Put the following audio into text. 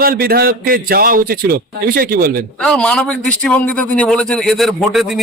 বিধায়ককে যাওয়া উচিত ছিল, এ বিষয়ে কি বলবেন? মানবিক দৃষ্টিভঙ্গিতে তিনি বলেছেন এদের ভোটে তিনি।